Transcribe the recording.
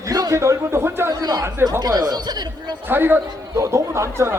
이렇게 넓은데 혼자 앉으면 안 돼. 봐봐요. 순서대로 불러서. 자리가 너무 남잖아.